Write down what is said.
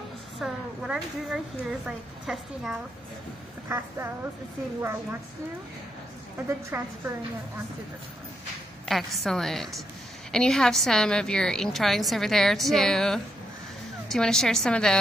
So what I'm doing right here is like testing out the pastels and seeing what I want to do, and then transferring it onto this one. Excellent. And you have some of your ink drawings over there too. Yes. Do you want to share some of those?